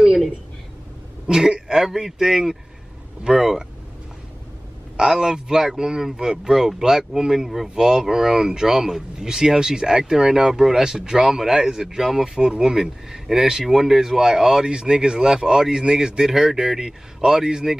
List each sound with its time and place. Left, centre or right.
0.0 s a sound: centre
1.2 s speech: centre
4.9 s speech: centre